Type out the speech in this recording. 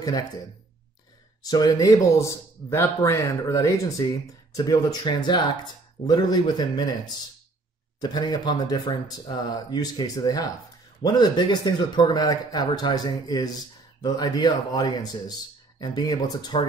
Connected. So it enables that brand or that agency to be able to transact literally within minutes, depending upon the different use case that they have. One of the biggest things with programmatic advertising is the idea of audiences and being able to target.